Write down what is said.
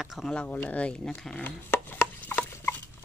ของเราเลยนะคะ